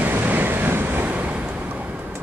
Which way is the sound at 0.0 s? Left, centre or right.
Right.